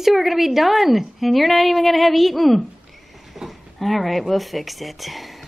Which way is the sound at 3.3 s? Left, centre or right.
Centre.